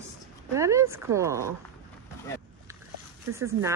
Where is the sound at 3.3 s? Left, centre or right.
Centre.